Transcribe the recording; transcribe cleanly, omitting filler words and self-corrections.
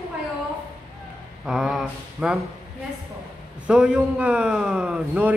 Po kayo? Ma'am. Yes po. So yung no.